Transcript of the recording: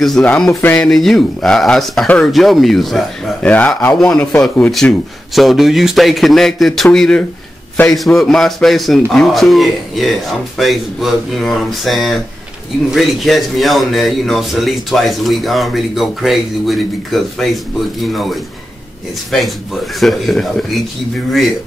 I'm a fan of you. I heard your music. Right. And I want to fuck with you. So do you stay connected? Twitter, Facebook, MySpace, and YouTube? Yeah. I'm Facebook, you know what I'm saying? You can really catch me on there, you know, so at least twice a week. I don't really go crazy with it because Facebook, you know, it's Facebook. So, you know, we keep it real.